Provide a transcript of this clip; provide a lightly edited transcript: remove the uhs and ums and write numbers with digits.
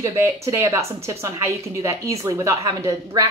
Today about some tips on how you can do that easily without having to rack